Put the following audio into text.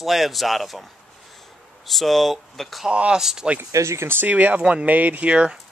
Sleds out of them. So the cost, like as you can see, we have one made here.